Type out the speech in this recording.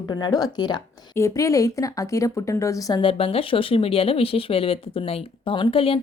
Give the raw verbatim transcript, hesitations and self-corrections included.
ఉంటున్నాడు అకీరా. ఏప్రిల్ ఎయిత్న అకీరా పుట్టినరోజు సందర్భంగా సోషల్ మీడియాలో విశేష వెలువెత్తుతున్నాయి. పవన్ కళ్యాణ్.